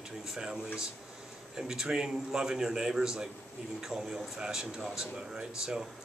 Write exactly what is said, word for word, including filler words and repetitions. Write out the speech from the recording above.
Between families, and between loving your neighbors, like even Call Me Old Fashioned talks about, right? So.